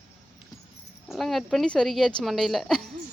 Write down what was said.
எல்லாம் கட் பண்ணி சொருகியாச்சு மண்டையில்.